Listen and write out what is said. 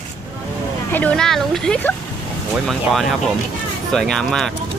ให้ดูหน้าลุงด้วยครับ โอ้ยมังกรครับผม สวยงามมาก